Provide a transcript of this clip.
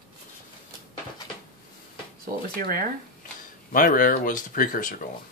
So what was your rare? My rare was the Precursor Golem.